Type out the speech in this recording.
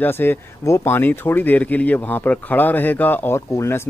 से वो पानी थोड़ी देर के लिए वहाँ पर खड़ा रहेगा और कूलनेस।